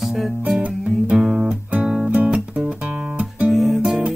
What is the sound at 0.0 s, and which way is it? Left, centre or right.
Music, centre.